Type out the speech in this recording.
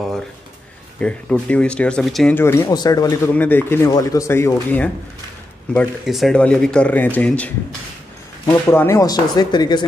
और ये टूटी हुई स्टेयर्स अभी चेंज हो रही हैं। उस साइड वाली तो तुमने देखी नहीं, वो वाली तो सही हो गई हैं, बट इस साइड वाली अभी कर रहे हैं चेंज। मतलब पुराने हॉस्टल से एक तरीके से।